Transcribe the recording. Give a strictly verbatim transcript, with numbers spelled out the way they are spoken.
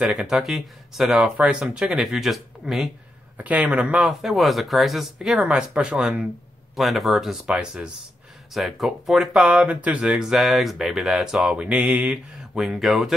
State of Kentucky. Said I'll fry some chicken if you just me. I came in her mouth, it was a crisis. I gave her my special and blend of herbs and spices. Said Colt forty-five and two zigzags, baby, that's all we need. We can go to